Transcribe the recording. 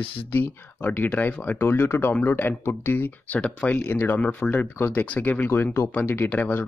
This is the D drive. I told you to download and put the setup file in the download folder because the Exagear will going to open the D drive as a